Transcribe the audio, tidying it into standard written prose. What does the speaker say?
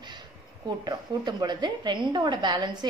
கூட்டுறோம். கூட்டும் பொழுது ரெண்டோட பேலன்ஸும்.